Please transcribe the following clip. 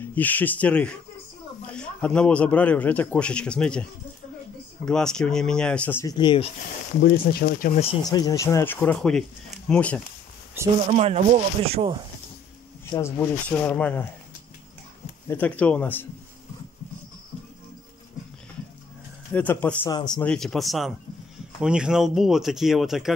Из шестерых. Одного забрали уже, это кошечка, смотрите. Глазки у нее меняются, светлеют. Были сначала темно-синие, смотрите, начинают шкуроходить. Муся, все нормально, Вова пришел. Сейчас будет все нормально. Это кто у нас? Это пацан, смотрите, пацан. У них на лбу вот такие вот, как